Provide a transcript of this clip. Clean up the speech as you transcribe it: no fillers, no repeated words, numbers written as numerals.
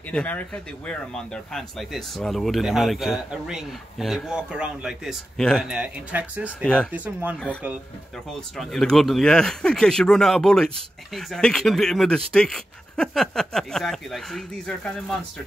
In America, they wear them on their pants like this. Well, they would in They America. have a ring, and they walk around like this. And in Texas, they have this in one buckle, their holster on the other. The good, yeah, in case you run out of bullets. Exactly. You can beat him with a stick. Exactly, like, so these are kind of monster.